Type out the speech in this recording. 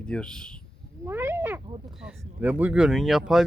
Gidiyoruz. Ve bu gölün yapay